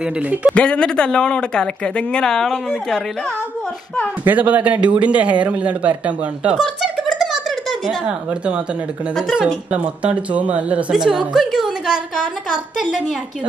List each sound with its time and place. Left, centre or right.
0.0 s speech: centre
0.6 s speech: centre
4.2 s speech: right
6.6 s a sound: centre
8.0 s speech: centre
10.9 s a woman's voice: centre